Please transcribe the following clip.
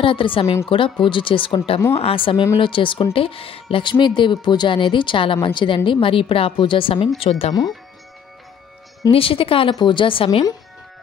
రాత్రి సమయం కూడా పూజ చేసుకుంటాము. ఆ సమయంలో చేసుకుంటే లక్ష్మీదేవి పూజ అనేది చాలా మంచిదండి. మరి ఇప్పుడు ఆ పూజా సమయం చూద్దాము. నిశితకాల పూజా సమయం.